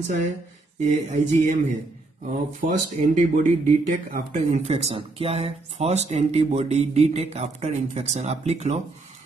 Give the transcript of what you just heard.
सा है? ये IgM है। First antibody detect after infection. क्या है? First antibody detect after infection. आप लिख लो।